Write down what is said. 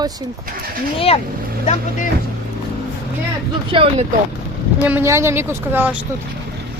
Оцінку. Ні, йдемо подивимося. Ні, тут взагалі не то. Ні, мені Аня Міку сказала, що тут.